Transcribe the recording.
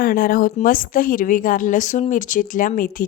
पाहणार आहोत मस्त हिरवीगार लसूण मिरचीतल्या मेथी.